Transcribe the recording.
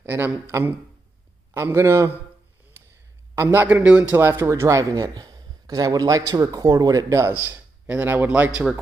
And I'm not gonna do it until after we're driving it, because I would like to record what it does, and then I would like to record.